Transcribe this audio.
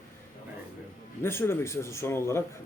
Ne söylemek istersin son olarak?